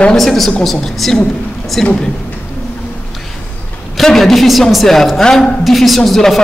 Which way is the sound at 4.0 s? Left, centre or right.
Centre.